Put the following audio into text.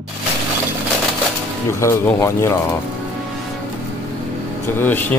又开始融黄金了啊！这是新。